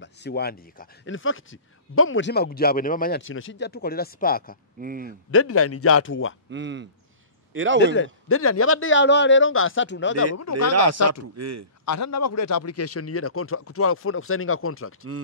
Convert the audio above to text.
Siwandiika. In fact, bo mu mutima gwabwe ne bamanya nti kino kijja tukolera spark. Deadline gyatuwa. Era Deadline yabadde yalwaleero nga 30, nabaga bwe mutuuka nga 30, atannaba kuleeta application ye kutwala kusayininga contract.